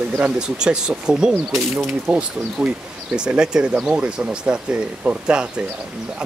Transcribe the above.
Il grande successo comunque in ogni posto in cui queste lettere d'amore sono state portate.